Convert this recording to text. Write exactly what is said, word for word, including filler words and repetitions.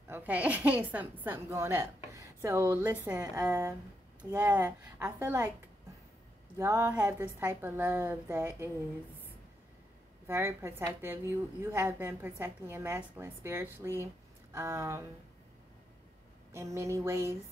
Okay, Some, something going up. So listen, uh, yeah, I feel like y'all have this type of love that is very protective. You, you have been protecting your masculine spiritually, um, in many ways.